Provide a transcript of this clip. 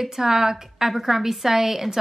TikTok, Abercrombie site, and so